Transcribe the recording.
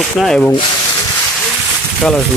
শুকনা এবং কালারফুল।